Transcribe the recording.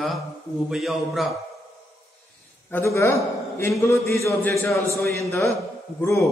ꯎꯕ ꯌꯥꯎꯕ꯭ꯔꯥ? ꯑꯗꯨꯒ include these objects also in the group.